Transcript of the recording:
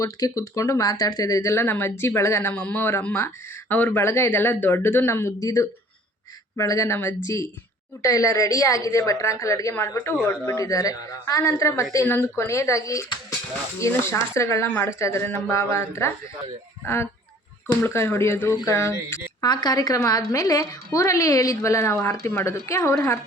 ಒಟ್ಟಿಗೆ ಕುತ್ಕೊಂಡು ಮಾತಾಡ್ತಾ ಇದ್ದಾರೆ. ಇದೆಲ್ಲ ನಮ್ಮ ಅಜ್ಜಿ ಬಳಗ, ನಮ್ಮ ಅಮ್ಮ ಅವ್ರ ಅಮ್ಮ ಅವ್ರ ಬಳಗ ಇದೆಲ್ಲ ದೊಡ್ಡದು. ನಮ್ಮ ಮುದ್ದಿದು ಬಳಗ ನಮ್ಮ ಅಜ್ಜಿ. ಊಟ ಎಲ್ಲ ರೆಡಿ ಆಗಿದೆ. ಭಟ್ರ ಅಂಕಲ್ ಅಡುಗೆ ಮಾಡಿಬಿಟ್ಟು ಹೊರಟ್ಬಿಟ್ಟಿದ್ದಾರೆ. ಆ ನಂತರ ಮತ್ತೆ ಇನ್ನೊಂದು ಕೊನೆಯದಾಗಿ ಏನು ಶಾಸ್ತ್ರಗಳನ್ನ ಮಾಡಿಸ್ತಾ ಇದ್ದಾರೆ ನಮ್ಮ ಭಾವ ಹತ್ರ. ಕುಂಬಳಕಾಯಿ ಹೊಡೆಯೋದು. ಆ ಕಾರ್ಯಕ್ರಮ ಆದಮೇಲೆ ಊರಲ್ಲಿ ಹೇಳಿದ್ವಲ್ಲ ನಾವು ಆರತಿ ಮಾಡೋದಕ್ಕೆ, ಅವ್ರು ಆರತಿ.